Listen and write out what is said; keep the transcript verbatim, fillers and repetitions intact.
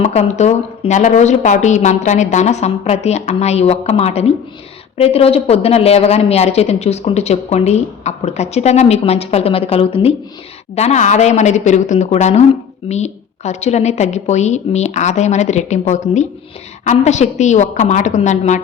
నమ్మకంతో నెల రోజుల పాటు ఈ మంత్రాన్ని ధన సంప్రతి అన్న ఈ ఒక్క మాటని ప్రతిరోజు పొద్దున లేవగానే మీ అరచేతిని చూసుకుంటూ చెప్పుకోండి. అప్పుడు ఖచ్చితంగా మీకు మంచి ఫలితం అయితే కలుగుతుంది. ధన ఆదాయం అనేది పెరుగుతుంది కూడాను. మీ ఖర్చులన్నీ తగ్గిపోయి మీ ఆదాయం అనేది రెట్టింపు అవుతుంది. అంత శక్తి ఈ ఒక్క మాటకుందన్నమాట.